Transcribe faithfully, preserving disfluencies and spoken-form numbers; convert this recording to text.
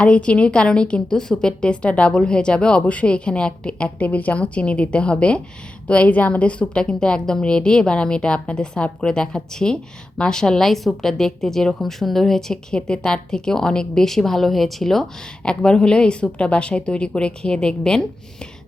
আর এই চিনির কারণেই কিন্তু স্যুপের টেস্টটা ডাবল হয়ে যাবে। অবশ্যই এখানে এক এক টেবিল চামচ চিনি দিতে হবে। তো এই যে আমাদের স্যুপটা কিন্তু একদম রেডি। এবার আমি এটা আপনাদের সার্ভ করে দেখাচ্ছি। মাশাআল্লাহ, এই স্যুপটা দেখতে যেরকম সুন্দর হয়েছে, খেতে তার থেকেও অনেক বেশি ভালো হয়েছিল। একবার হলেও এই স্যুপটা বাসায় তৈরি করে খেয়ে দেখবেন।